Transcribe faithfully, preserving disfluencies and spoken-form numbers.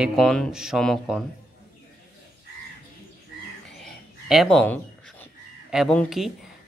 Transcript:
কোণ সমকোণ এবং এবং কি?